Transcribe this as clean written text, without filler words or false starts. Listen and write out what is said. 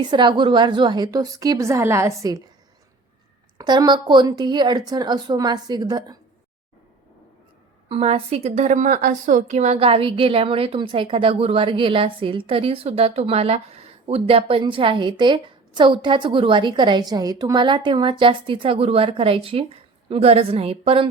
तिसरा गुरुवार जो आहे तो स्किप झाला असेल तर मग कोणतीही अडचण असो, मासिक धर्म असो किंवा गावी गेल्यामुळे तुमचा एखादा गुरुवार गेला असेल तरीसुद्धा तुम्हाला उद्यापन जे आहे ते चौथ्याच गुरुवारी करायचे आहे. तुम्हाला तेव्हा जास्तीचा गुरुवार करायची गरज नाही. परंतु.